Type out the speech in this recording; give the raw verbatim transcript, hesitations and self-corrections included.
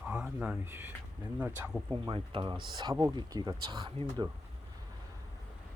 아, 나 맨날 작업복만 입다가 사복 입기가 참 힘들어.